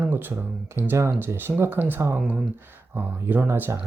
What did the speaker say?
것처럼 굉장한 이제 심각한 상황은 일어나지 않.